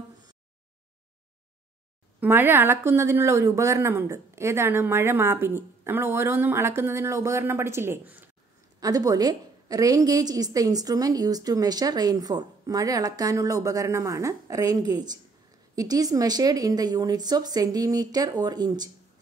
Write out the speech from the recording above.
മഴ അളക്കുന്നതിനുള്ള ഒരു ഉപകരണമുണ്ട്. ഏതാണ്? മഴ മാപിനി. നമ്മൾ ഓരോന്നും അളക്കുന്നതിനുള്ള ഉപകരണം പഠിച്ചില്ലേ? അതുപോലെ rain gauge is the instrument used to measure rainfall. മഴ അളക്കാനുള്ള ഉപകരണമാണ് rain gauge. It is measured in the units of centimetre or inch.